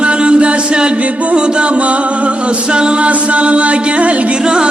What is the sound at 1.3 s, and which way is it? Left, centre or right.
Music, right.